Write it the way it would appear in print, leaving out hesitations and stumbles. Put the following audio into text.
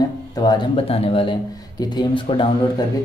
तो आज हम बताने वाले हैं कि थीम्स को डाउनलोड करके।